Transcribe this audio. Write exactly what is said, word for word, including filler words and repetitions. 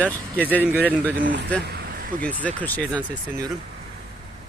Gezelim görelim bölümümüzde bugün size Kırşehir'den sesleniyorum.